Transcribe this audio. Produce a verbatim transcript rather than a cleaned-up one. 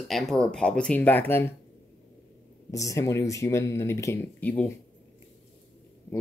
Emperor Palpatine back then. This is him when he was human, and then he became evil.